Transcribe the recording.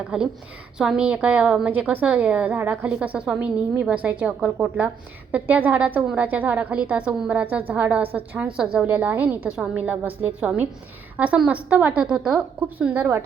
खाली स्वामी एका म्हणजे कसं झाडाखाली कसं स्वामी नेहमी बसायचे अक्कलकोटला, तर त्या झाडाचं उमराच्या झाडाखाली तर असं उमराचं झाड असं छान सजवलेलं आहे आणि इथं स्वामीला बसलेत स्वामी. असं मस्त वाटत होतं, खूप सुंदर वाटत.